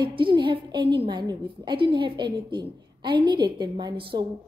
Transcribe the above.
I didn't have any money with me. I didn't have anything. I needed the money. So.